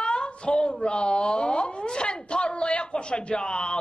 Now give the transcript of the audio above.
Sonra sen tarlaya koşacaksın.